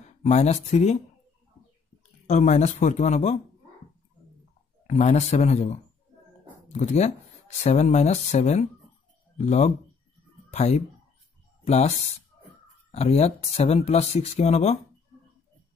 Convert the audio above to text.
Minus three আৰু minus four কিমান হ'ব? মাইনাছ ছেভেন হৈ যাব। গতিকে 7 minus 7 log 5 plus আৰু ইয়াত seven plus six কিমান হ'ব?